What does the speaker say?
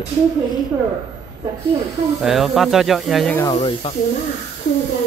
旅客你好，10点来，发车就压线个好瑞放。